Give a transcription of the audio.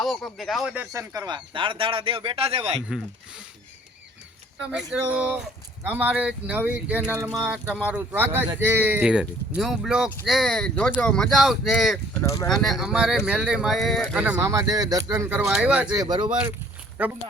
આવો કોક દેખ, આવો દર્શન કરવા. ધાડ ધાડા દેવ બેઠા છે ભાઈ. મિત્રો, અમારે એક નવી ચેનલમાં તમારું સ્વાગત છે. ધીરે ધીરે. ન્યૂ બ્લોગ છે, જોજો, મજા આવશે. અને અમારે મેલડી માએ અને મામાદેવે દર્શન કરવા આવ્યા છે, બરોબર.